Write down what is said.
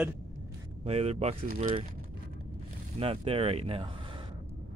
My other boxes were not there right now.